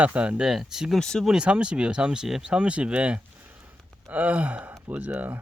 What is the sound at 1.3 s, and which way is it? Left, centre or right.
Speech, centre.